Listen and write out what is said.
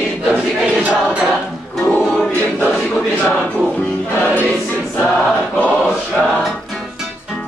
Дождика не жалко, купим дождику пижамку, повесим за окошко.